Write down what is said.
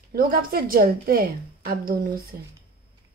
लोग आपसे जलते हैं, आप दोनों से।